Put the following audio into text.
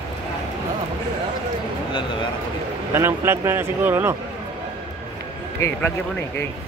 Kanang plug na siguro, no? Okay, plug po ni. Okay.